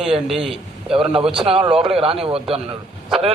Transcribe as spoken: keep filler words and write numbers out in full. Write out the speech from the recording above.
ఎవరన్నా వచ్చినా లోపలికి రానివ్వద్దు అన్నాడు. సరే.